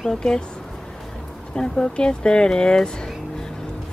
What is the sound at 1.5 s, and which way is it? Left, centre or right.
Speech, left.